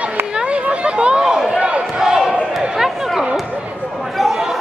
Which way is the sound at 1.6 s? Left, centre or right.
Right.